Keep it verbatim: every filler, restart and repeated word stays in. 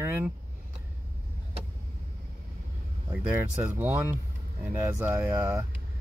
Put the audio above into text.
In. Like there it says one, and as I uh,